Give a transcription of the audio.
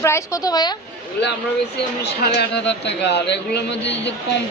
Price কত ভাইয়া? এগুলো আমরা বেশি 8,500 টাকা। আর এগুলোর মধ্যে যদি কম।